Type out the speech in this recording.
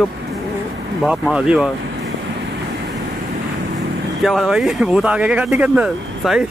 बाप मार दी बात। क्या बात है भाई, भूत आ गया क्या गाड़ी के अंदर? सही।